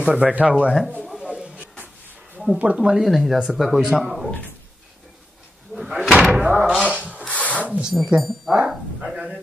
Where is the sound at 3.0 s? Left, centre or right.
Centre.